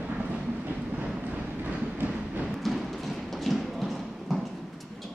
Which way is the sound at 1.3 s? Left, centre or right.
Right.